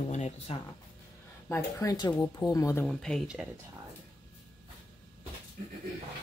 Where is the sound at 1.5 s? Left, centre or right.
Centre.